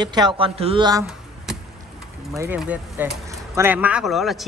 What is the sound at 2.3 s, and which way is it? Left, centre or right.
Speech, centre.